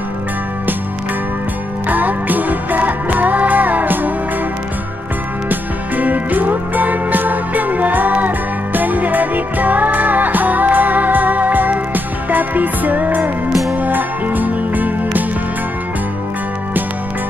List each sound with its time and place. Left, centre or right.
1.9 s music: right
5.5 s music: right
13.5 s music: centre
13.8 s music: right